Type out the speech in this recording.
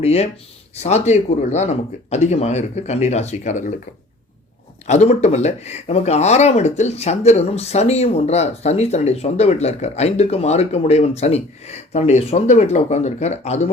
சாத்தியக்கூறுகள் தான் நமக்கு அதிகமாக இருக்குது கன்னிராசிக்காரர்களுக்கு. அது மட்டுமல்ல, நமக்கு 6ஆம் இடத்தில் சந்திரனும் சனியும் ஒன்றா. சனி தன்னுடைய சொந்த வீட்டில் இருக்கார். 5க்கும் 6க்கும் உடையவன் சனி தன்னுடைய சொந்த வீட்டில் உட்கார்ந்துருக்கார். அது